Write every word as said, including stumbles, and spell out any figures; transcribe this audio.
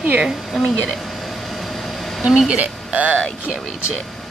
Here, let me get it. Let me get it. Uh, I can't reach it.